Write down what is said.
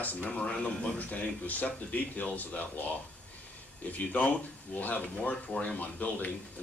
A memorandum of understanding to accept the details of that law. If you don't, we'll have a moratorium on building.